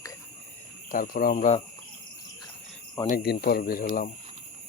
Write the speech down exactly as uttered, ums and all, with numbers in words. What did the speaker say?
তারপর আমরা অনেক দিন পর বের হলাম।